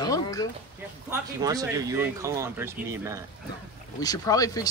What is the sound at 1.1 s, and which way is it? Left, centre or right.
Speech, centre.